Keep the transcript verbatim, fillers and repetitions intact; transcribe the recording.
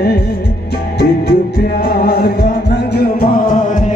एक प्यार का नगमा।